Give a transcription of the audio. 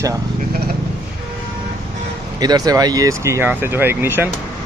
अच्छा इधर से भाई ये इसकी यहाँ से जो है इग्निशन।